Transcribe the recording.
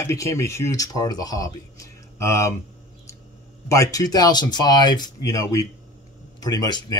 Became a huge part of the hobby. By 2005, you know, we pretty much